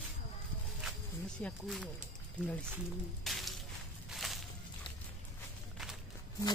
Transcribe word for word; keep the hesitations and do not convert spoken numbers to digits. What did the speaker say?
Dulu sih aku tinggal di sini. Ini.